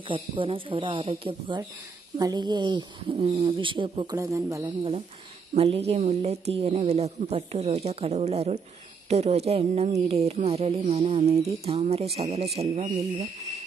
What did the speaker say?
கற்பூரம் சகல ஆரோக்கிய புகழ். மல்லிகை அபிஷேக பூக்கள் அதன் பலன்களும். மல்லிகை முல்லை தீயென விலகும். பட்டு ரோஜா கடவுள் அருள். பட்டு ரோஜா எண்ணம் ஈடேறும். அரளி மன அமைதி. தாமரை சகல செல்வம். வில்வம்.